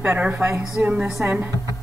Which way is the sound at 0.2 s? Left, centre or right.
Right.